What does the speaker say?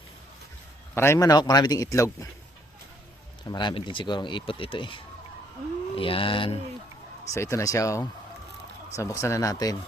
Maraming manok, marami ding itlog. Marami din sigurong ipot ito eh. Ayan. So ito na siya oh. So buksan na natin.